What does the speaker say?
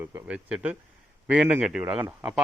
വെക്കുക. വെച്ചിട്ട് വീണ്ടും കെട്ടിവിടുക. കണ്ടോ? അപ്പോൾ.